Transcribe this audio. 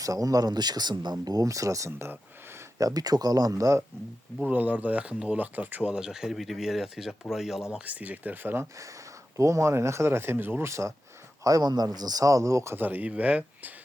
Onların dışkısından doğum sırasında ya birçok alanda buralarda yakında oğlaklar çoğalacak. Her biri bir yere yatacak, burayı yalamak isteyecekler falan. Doğumhane ne kadar temiz olursa hayvanlarınızın sağlığı o kadar iyi ve